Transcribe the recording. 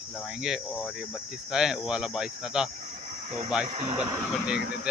लगाएंगे। और ये 32 का है, वो वाला 22 का था, तो 22 से 32 पर टेक देते।